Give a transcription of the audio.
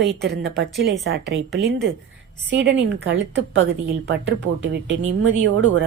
வைத்திருந்த பச்சிலை சாற்றை பிழிந்து சீடனின் கழுத்துப் பகுதியில் பற்று போட்டுவிட்டு நிம்மதியோடு.